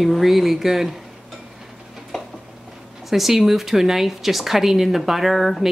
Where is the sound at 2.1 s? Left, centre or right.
Centre.